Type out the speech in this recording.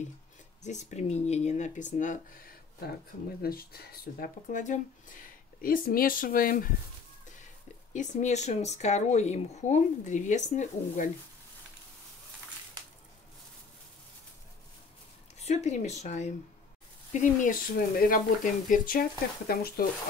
Здесь применение написано. Так, мы, значит, сюда покладем. И смешиваем. И смешиваем с корой и мхом древесный уголь. Все перемешаем. Перемешиваем и работаем в перчатках, потому что